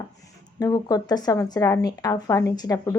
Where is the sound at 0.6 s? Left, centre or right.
Centre.